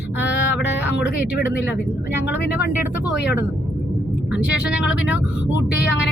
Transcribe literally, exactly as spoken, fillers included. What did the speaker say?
അവിടെ അങ്ങോട്ട് കയറ്റി വിടുന്നില്ല. പിന്നെ ഞങ്ങൾ പിന്നെ വണ്ടി എടുത്ത് പോയി അവിടെ നിന്ന്. അതിനുശേഷം ഞങ്ങൾ പിന്നെ ഊട്ടി അങ്ങനെ.